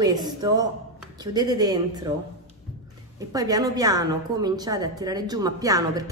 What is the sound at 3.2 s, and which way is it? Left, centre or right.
A woman's voice, centre.